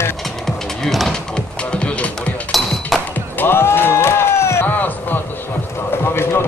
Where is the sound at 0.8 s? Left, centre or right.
Centre.